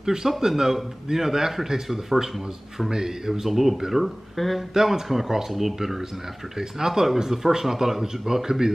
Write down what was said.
There's something though, you know, the aftertaste for the first one was, for me, it was a little bitter. That one's coming across a little bitter as an aftertaste. And I thought it was the first one, I thought it was, well, it could be.